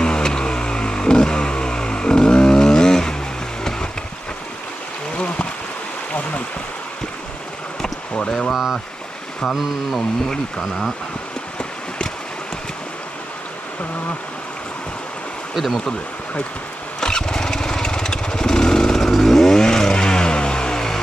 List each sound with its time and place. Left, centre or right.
0.0 s vehicle: left
5.1 s stream: left
8.1 s a sound: left
9.5 s a sound: centre
15.5 s speech: centre
17.0 s lawn mower: centre
19.1 s vehicle: centre